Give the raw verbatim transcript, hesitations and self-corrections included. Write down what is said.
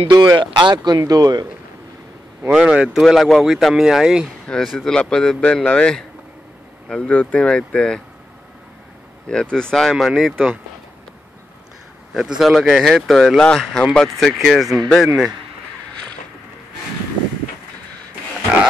Do it, I can do it. Bueno, tuve la guaguita mía ahí. A ver si tú la puedes ver, la ves. That little thing right there. Ya tú sabes, manito. Ya tú sabes lo que es esto, ¿verdad? I'm about to take care of some business.